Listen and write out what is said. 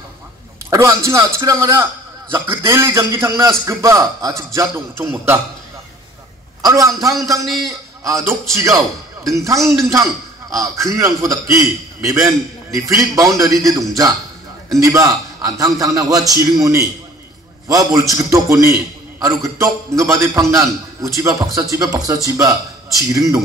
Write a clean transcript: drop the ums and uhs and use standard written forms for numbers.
Aro an·ching A·chikrangara jakgitele janggi tangna sikgipa A·chik jat ong·chongmota. Aro an·tangtangni a·dok chigao dingtang dingtang a·kingrangko dake, beben definite boundary-de dongja. Indiba an·tangtangna ua chiringoni, ua bolchi gitokoni, aro gitok inggipade pangnan uchiba paksachiba paksachiba chiring donga.